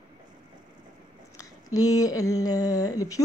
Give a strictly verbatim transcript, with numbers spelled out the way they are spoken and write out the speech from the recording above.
لل.